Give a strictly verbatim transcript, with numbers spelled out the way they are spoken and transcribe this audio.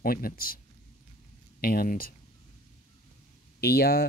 Ointments. And Ea.